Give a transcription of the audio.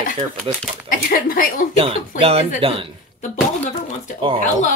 I care for this part, though. Again, my only complaint is that the ball never wants to open. Hello.